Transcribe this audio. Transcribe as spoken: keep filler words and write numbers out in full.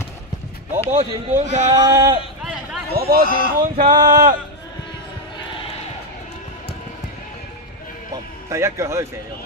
攞波前觀察，攞波前觀察。第一腳可以射咗。